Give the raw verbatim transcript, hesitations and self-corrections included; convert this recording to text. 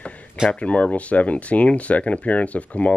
Captain Marvel seventeen, second appearance of Kamala.